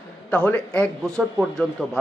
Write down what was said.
তাহলে 1 বছর পর্যন্ত।